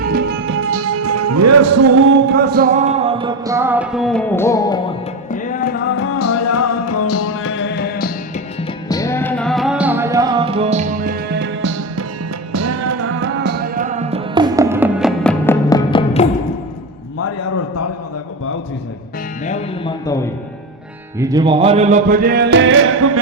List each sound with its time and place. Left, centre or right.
0.0 s music: right
2.0 s music: right; by 4.8 s centre
5.3 s music: left
6.0 s music: left
8.6 s music: centre; by 12.0 s right
12.5 s music: right; by 16.3 s centre
17.2 s a sound: left
19.5 s music: centre
21.2 s music: centre; by 23.2 s right